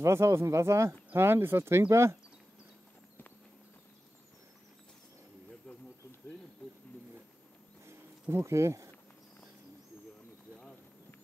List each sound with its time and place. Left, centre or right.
0.0 s speech: right
5.7 s a sound: centre
7.8 s bird: right